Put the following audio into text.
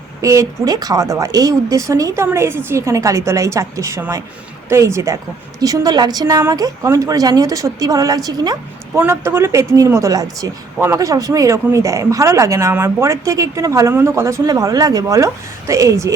পেট পুড়ে খাওয়া দাওয়া, এই উদ্দেশ্য নিয়েই তো আমরা এসেছি এখানে কালীতলায় এই 4টের সময়। তো এই যে দেখো কি সুন্দর লাগছে না আমাকে, কমেন্ট করে জানিও তো সত্যিই ভালো লাগছে কি না। প্রণব তো বললো পেতনির মতো লাগছে, ও আমাকে সবসময় এরকমই দেয়, ভালো লাগে না আমার। বরের থেকে একটু না ভালো মন্দ কথা শুনলে ভালো লাগে বলো তো। এই যে।